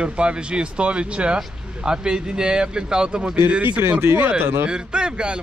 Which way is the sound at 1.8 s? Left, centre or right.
Right.